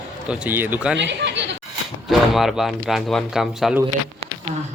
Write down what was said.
તો જઈએ દુકાને. જો અમારા બાન રાંધવાનું કામ ચાલુ છે.